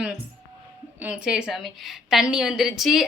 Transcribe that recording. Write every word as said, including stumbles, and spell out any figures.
ம் ம் சரி சாமி, தண்ணி வந்துருச்சு.